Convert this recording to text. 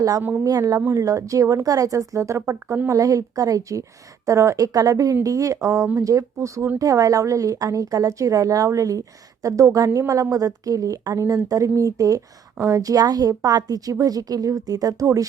मग मी ह्यांना म्हणलं जेवण करायचं असलं तर पटकन मला हेल्प करायची. तर एकाला भेंडी म्हणजे पुसून ठेवायला लावलेली आणि एकाला चिरायला लावलेली. तर दोघांनी मला मदत केली आणि नंतर मी ते जी आहे पातीची भजी केली होती, तर थोडीशी.